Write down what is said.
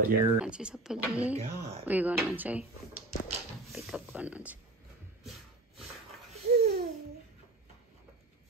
Here. चाहिँ सबैले उयो गर्नुहुन्छ है, पिकअप गर्नुहुन्छ।